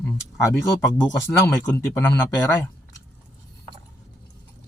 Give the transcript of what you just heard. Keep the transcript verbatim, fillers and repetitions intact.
Sabi ko, pag bukas lang, may kunti pa naman na pera eh.